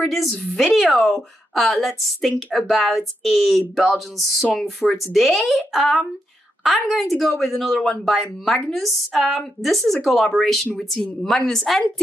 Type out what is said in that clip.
For this video, let's think about a Belgian song for today. I'm going to go with another one by Magnus. This is a collaboration between Magnus and